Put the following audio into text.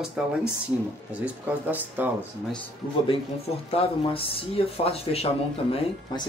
Está lá em cima, às vezes por causa das talas, mas luva bem confortável, macia, fácil de fechar a mão também, mas você